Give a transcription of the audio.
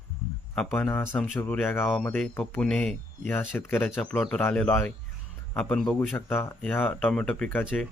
आपण समशेरपूर या गावामध्ये पप्पू नेहे या शेतकऱ्याच्या प्लॉटवर आलेलो आहे. आपण बघू शकता, ह्या टोमॅटो पिकाचे.